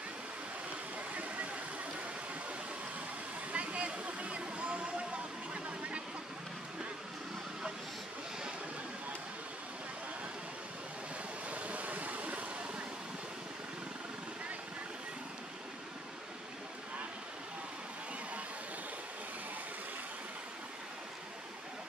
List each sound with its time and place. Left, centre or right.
1.1 s vehicle: right
3.5 s a sound: right
11.5 s vehicle: right